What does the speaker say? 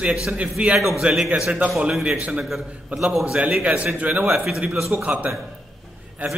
Reaction if we add oxalic acid the following reaction occur, मतलब oxalic acid जो है ना वो Fe3+ को खाता है।